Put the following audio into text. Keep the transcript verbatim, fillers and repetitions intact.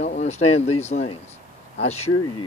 Don't understand these things. I assure you.